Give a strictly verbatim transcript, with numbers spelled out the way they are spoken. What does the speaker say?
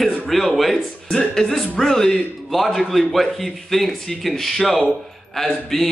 His real weights? Is, it, is this really logically what he thinks he can show as being